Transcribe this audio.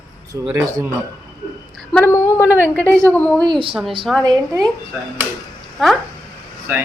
Sugar వేసి తిన్నాం. మనము మన వెంకటేష్ ఒక మూవీ చూసినాం, అదేంటిది? ఆ?